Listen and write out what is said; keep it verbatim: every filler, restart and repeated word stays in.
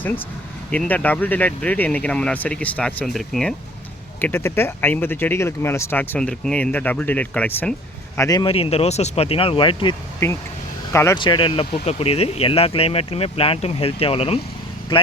இந்த double delight breed இன்றைக்கி நம்ம நர்சரிக்கு ஸ்டாக்ஸ் வந்திருக்குங்க. கிட்டத்தட்ட ஐம்பது செடிகளுக்கு மேலே ஸ்டாக்ஸ் வந்திருக்குங்க இந்த double delight collection. அதே மாதிரி இந்த ரோசஸ் பார்த்தீங்கன்னா white with pink colour ஷேடரில் பூக்கக்கூடியது. எல்லா கிளைமேட்லையுமே பிளான்ட்டும் ஹெல்த்தியாக வளரும்.